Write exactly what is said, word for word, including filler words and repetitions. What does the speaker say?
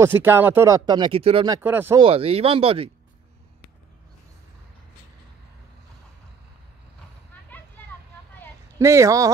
Szikámat odaadtam neki, tudod mekkora szó az? Így van, Bazsi? Néha.